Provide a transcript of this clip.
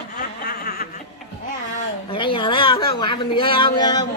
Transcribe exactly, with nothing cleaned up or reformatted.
Cả nhà thấy không? Thấy ngoại mình ghê không? Ghê không?